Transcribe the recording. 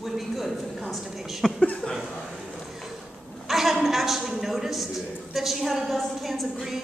Would be good for the constipation. I hadn't actually noticed that she had a dozen cans of greens.